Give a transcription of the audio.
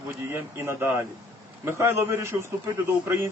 Водієм і надалі. Михайло вирішив вступити до української.